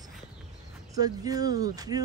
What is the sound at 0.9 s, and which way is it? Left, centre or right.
A woman's voice, centre.